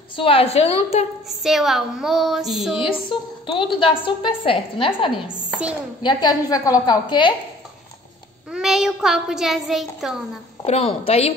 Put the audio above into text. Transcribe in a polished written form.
Sua janta. Seu almoço. Isso, tudo dá super certo, né, Sarinha? Sim. E aqui a gente vai colocar o quê? Meio copo de azeitona. Pronto, aí.